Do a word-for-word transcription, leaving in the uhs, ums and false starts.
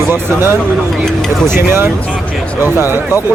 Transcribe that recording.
버스는 보시면 영상을 거꾸로.